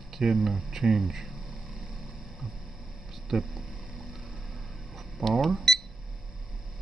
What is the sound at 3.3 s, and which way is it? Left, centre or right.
Speech, centre.